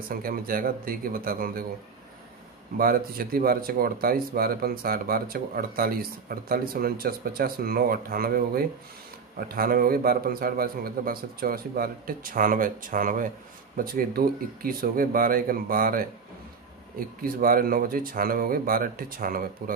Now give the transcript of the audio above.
संख्या में जाएगा, देख के बताता हूँ। देखो 12 3 36, 12 चौको 48, 12 5 60, 12 चौको 48, 48 49 50, 9 98 हो गए, 98 हो गए, 12 5 60, 12 5 12 7 84, 12 8 96, 96 बच गए 2 21 हो गए, 12 1 12, 21 12 9 बचे 96 हो गए, 12 8 96 पूरा।